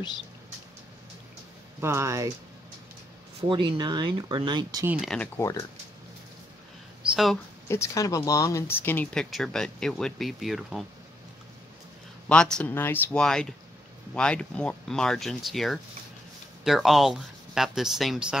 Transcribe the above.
By 49 or 19 1/4. So it's kind of a long and skinny picture, but it would be beautiful. Lots of nice wide, wide margins here. They're all about the same size.